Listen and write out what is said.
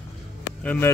And